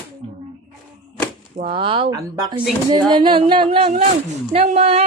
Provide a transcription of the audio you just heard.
Wow. Unboxing Ay, lang, lang, lang, lang, lang. Nang.